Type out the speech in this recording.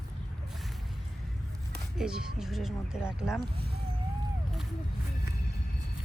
এই যে ঝুড়ির মধ্যে রাখলাম।